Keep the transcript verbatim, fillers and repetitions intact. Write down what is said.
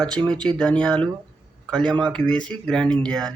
పచ్చిమిర్చి, ధనియాలు, కళ్యమాకు వేసి గ్రైండింగ్ చేయాలి.